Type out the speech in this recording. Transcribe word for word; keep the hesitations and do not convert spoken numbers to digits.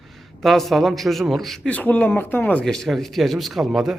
Daha sağlam çözüm olur. Biz kullanmaktan vazgeçtik. Yani ihtiyacımız kalmadı.